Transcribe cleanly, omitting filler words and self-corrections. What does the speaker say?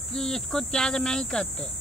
इसको त्याग नहीं कहते।